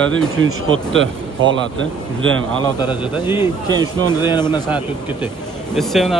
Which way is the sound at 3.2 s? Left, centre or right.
Centre.